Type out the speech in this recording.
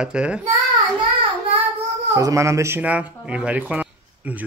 نه نه نه بابا. بذار منم بشینم اینوری کنم. اینجوری.